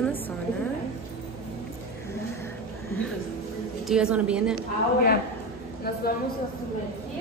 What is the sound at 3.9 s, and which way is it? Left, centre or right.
Speech, centre.